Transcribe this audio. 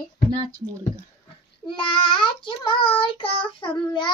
नाच मोर का। नाच मोर का।